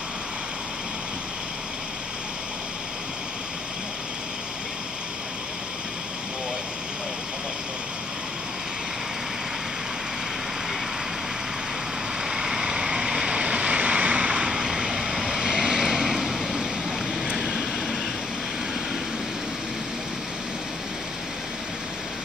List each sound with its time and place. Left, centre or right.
12.3 s vehicle: centre